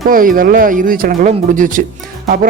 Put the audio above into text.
இப்போ இதெல்லாம் இறுதிச் சடங்குலாம் முடிஞ்சிச்சு. அப்புறம்.